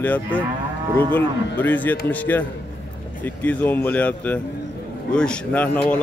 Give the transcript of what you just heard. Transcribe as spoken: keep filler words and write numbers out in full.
Bo'lyapti. Rubl bir yuz yetmishga ikki yuz o'n bo'lyapti. Go'sht narx navolar.